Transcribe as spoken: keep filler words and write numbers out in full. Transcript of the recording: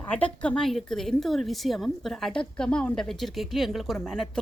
அடக்கமாக இருக்குது. எந்த ஒரு விஷயமும் ஒரு அடக்கமாக உண்டை வச்சிருக்கேக்களே எங்களுக்கு ஒரு மன.